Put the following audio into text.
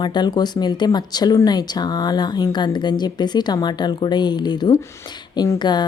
టమాటాల కోసం వెళ్తే మచ్చలు ఉన్నాయి చాలా, ఇంకా అందుకని చెప్పేసి టమాటాలు కూడా వేయలేదు. ఇంకా.